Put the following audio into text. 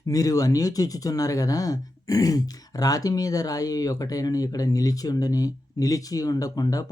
మీరు అన్నీ చూచుచున్నారు కదా, రాతి మీద రాయి ఒకటైనను ఇక్కడ నిలిచి ఉండకుండా.